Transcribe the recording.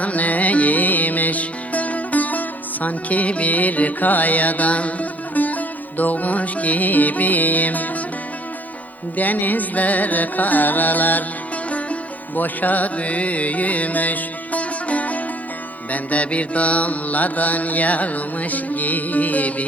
Neymiş? Sanki bir kayadan doğmuş gibiyim. Denizler karalar boşa büyümüş. Ben de bir damladan yağmış gibi.